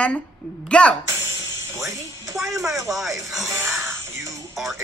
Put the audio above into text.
Go! Woody? Why am I alive? You are.